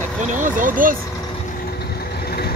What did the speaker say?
iPhone 11 ou 12.